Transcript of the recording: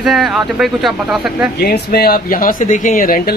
आतिफ भाई कुछ आप बता सकते हैं? गेम्स में आप यहाँ से देखें, ये रेंटल।